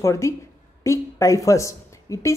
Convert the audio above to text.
For the tick typhus. It is.